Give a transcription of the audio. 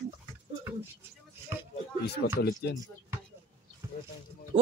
Ispat ulit yan.